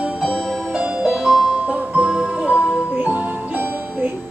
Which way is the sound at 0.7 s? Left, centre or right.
Right.